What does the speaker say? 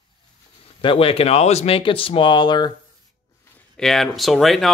That way I can always make it smaller. And so right now